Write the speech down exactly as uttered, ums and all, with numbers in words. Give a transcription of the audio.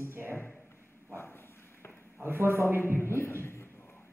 Cimetière. Voilà. Alors, il faut informer le public.